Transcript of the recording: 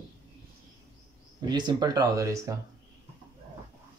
और ये simple trouser है इसका।